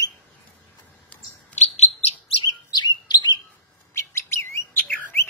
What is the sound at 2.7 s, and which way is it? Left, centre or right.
Chirp, left.